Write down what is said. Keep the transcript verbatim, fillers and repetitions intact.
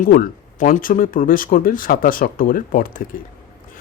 মঙ্গল পঞ্চমে প্রবেশ করবেন সাতাশ অক্টোবরের পর থেকে।